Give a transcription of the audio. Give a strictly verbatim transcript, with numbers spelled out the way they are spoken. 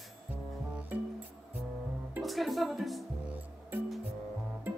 お疲れ様です。